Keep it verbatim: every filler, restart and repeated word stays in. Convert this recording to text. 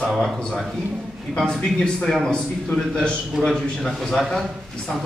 Kozaki, i pan Zbigniew Stojanowski, który też urodził się na Kozakach i stamtąd.